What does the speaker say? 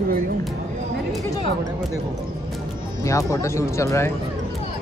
देखो यहाँ photo shoot चल रहा है।